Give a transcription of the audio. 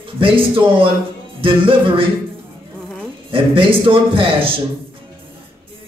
Based on delivery and based on passion.